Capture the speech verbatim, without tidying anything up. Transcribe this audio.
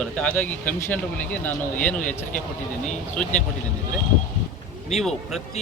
ಬರುತ್ತೆ. ಹಾಗಾಗಿ ಕಮಿಷನರ್ಗಳಿಗೆ ನಾನು ಏನು ಎಚ್ಚರಿಕೆ ಕೊಟ್ಟಿದ್ದೀನಿ, ಸೂಚನೆ ಕೊಟ್ಟಿದ್ದೀನಿ ಅಂದರೆ, ನೀವು ಪ್ರತಿ.